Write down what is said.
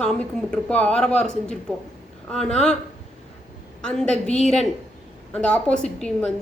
சாமி கும்பிட்ருப்போம், ஆரவாரம் செஞ்சுருப்போம். ஆனால் அந்த வீரன், அந்த ஆப்போசிட் டீம் வந்து.